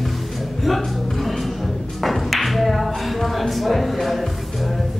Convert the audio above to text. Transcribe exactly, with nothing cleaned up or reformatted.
Ja, ja, ja, mein Freund, ja, das, äh,